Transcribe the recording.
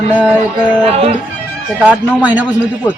एक 8-9 महिन्यापासून ती पळतो.